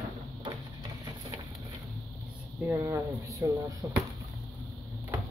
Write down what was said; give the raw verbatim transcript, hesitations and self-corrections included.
Собираем всю нашу.